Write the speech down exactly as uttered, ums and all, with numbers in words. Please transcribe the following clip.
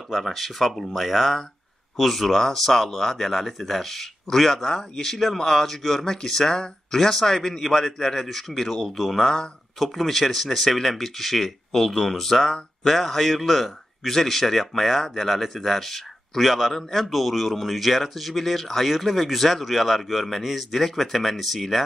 Hastalıklardan şifa bulmaya, huzura, sağlığa delalet eder. Rüyada yeşil elma ağacı görmek ise rüya sahibinin ibadetlerine düşkün biri olduğuna, toplum içerisinde sevilen bir kişi olduğunuza ve hayırlı, güzel işler yapmaya delalet eder. Rüyaların en doğru yorumunu yüce yaratıcı bilir. Hayırlı ve güzel rüyalar görmeniz dilek ve temennisiyle.